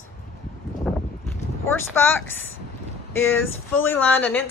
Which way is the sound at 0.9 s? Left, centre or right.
Centre.